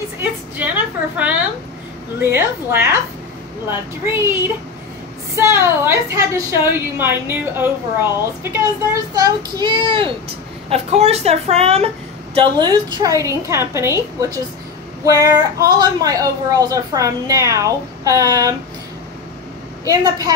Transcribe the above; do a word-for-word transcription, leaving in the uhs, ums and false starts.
It's Jennifer from Live, Laugh, Love to Read. So I just had to show you my new overalls because they're so cute. Of course, they're from Duluth Trading Company, which is where all of my overalls are from now. Um, in the past,